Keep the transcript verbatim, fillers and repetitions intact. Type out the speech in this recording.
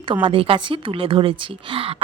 তোমাদের কাছে তুলে ধরেছি।